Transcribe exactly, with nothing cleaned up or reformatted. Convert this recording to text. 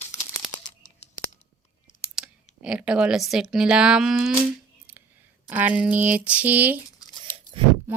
একটা গলার সেট নিলাম, আর নিয়েছি।